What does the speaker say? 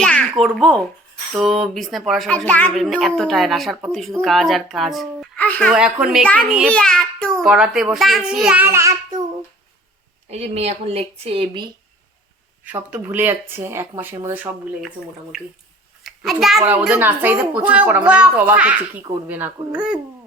Editing করবো, তো বিছনায় পড়ার সঙ্গে সঙ্গে মানে এত টায়ার্ড, আসার পর থেকে শুধু কাজ আর কাজ। তো এখন মেয়েকে নিয়ে পড়াতে বসিয়েছি। এই যে মেয়ে এখন লিখছে এবি, সব তো ভুলে যাচ্ছে, এক মাসের মধ্যে সব ভুলে গেছে মোটামুটি। প্রচুর পড়া, ওদের নার্সারিতে প্রচুর পড়া, মানে আমি তো অবাক হচ্ছে কি করবে না করবে।